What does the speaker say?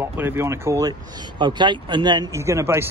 Whatever you want to call it. Okay, and then you're going to basically